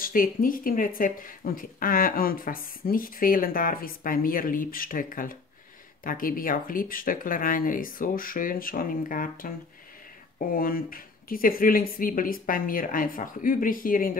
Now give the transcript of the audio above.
Steht nicht im Rezept und was nicht fehlen darf, ist bei mir Liebstöckel. Da gebe ich auch Liebstöckel rein, er ist so schön schon im Garten. Und diese Frühlingszwiebel ist bei mir einfach übrig hier in der